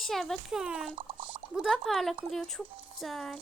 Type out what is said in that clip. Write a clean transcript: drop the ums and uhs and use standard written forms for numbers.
Arkadaşlar bakın. Bu da parlak oluyor. Çok güzel.